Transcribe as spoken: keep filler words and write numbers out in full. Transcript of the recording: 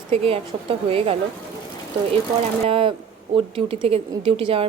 থেকে এক সপ্তাহ হয়ে গেল। তো এরপর আমরা ওর ডিউটি থেকে ডিউটি যাওয়ার।